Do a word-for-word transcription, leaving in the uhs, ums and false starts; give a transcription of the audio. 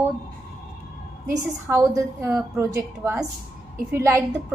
This is how the uh, project was. If you like the